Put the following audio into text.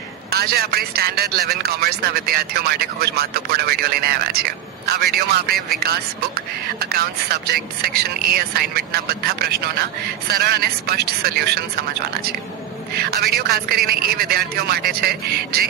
આજે આપણે સ્ટાન્ડર્ડ 11 કોમર્સના વિદ્યાર્થીઓ માટે ખૂબ જ મહત્વપૂર્ણ વિડીયો લઈને આવ્યા છીએ. આ વિડીયોમાં આપણે વિકાસ book, account subject, section A અસાઇનમેન્ટના બધા પ્રશ્નોના સરળ અને સ્પષ્ટ સોલ્યુશન સમજવાના છે. આ વિડીયો ખાસ કરીને એ વિદ્યાર્થીઓ માટે છે જે